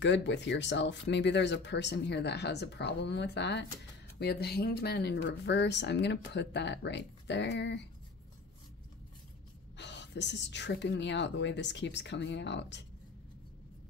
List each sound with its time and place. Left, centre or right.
0.0 s speech: left
9.8 s speech: left